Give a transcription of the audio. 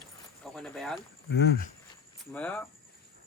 Okay na ba yan? Mm. Maya.